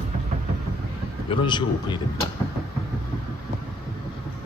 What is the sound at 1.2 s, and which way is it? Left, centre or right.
Speech, centre.